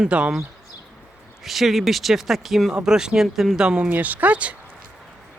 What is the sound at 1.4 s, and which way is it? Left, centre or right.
Speech, centre.